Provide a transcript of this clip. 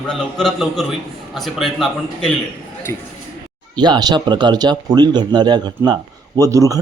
एवढा लवकरात लवकर होईल असे प्रयत्न आपण केलेले आहेत. ठीक. या अशा प्रकारच्या पुढील घडणाऱ्या घटना व दुर्घटना.